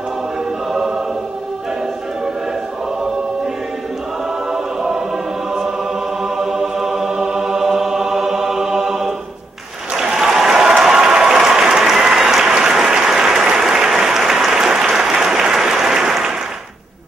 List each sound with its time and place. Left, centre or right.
4.5 s choir: centre
6.2 s music: centre
10.2 s applause: centre